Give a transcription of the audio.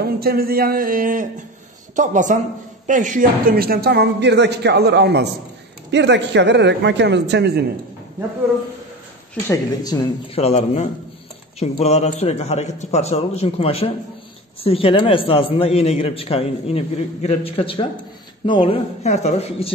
Bunun temizliği yani toplasan belki şu yaptığım işlem tamam bir dakika alır almaz. Bir dakika vererek makinemizin temizliğini yapıyoruz. Şu şekilde içinin şuralarını. Çünkü buralarda sürekli hareketli parçalar olduğu için kumaşı silkeleme esnasında iğne girip çıka, iğne girip çıka çıka ne oluyor? Her taraf şu içi.